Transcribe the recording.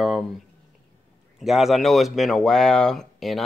Guys, I know it's been a while, and